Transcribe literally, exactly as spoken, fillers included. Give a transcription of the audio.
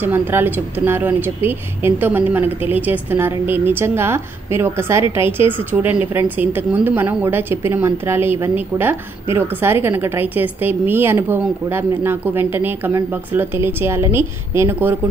మంత్రాలు చెబుతున్నారు అని చెప్పి ఎంతోమంది మనకు తెలియజేస్తున్నారండి. నిజంగా మీరు ఒకసారి ట్రై చేసి చూడండి ఫ్రెండ్స్. ఇంతకుముందు మనం కూడా చెప్పిన మంత్రాలే ఇవన్నీ కూడా. మీరు ఒకసారి కనుక ట్రై చేస్తే మీ అనుభవం కూడా నాకు వెంటనే కమెంట్ బాక్స్లో తెలియచేయాలని నేను కోరుకుంటున్నాను.